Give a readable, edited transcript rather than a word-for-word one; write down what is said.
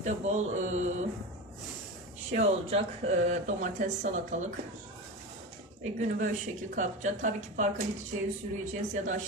De bol şey olacak, domates, salatalık. Ve günü böyle şekil kapacağız. Tabii ki parka gideceğiz, yürüyeceğiz ya da.